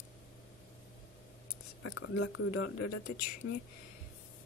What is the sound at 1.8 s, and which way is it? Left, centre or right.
Speech, left.